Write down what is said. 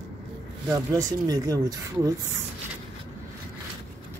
They are blessing me again with fruits.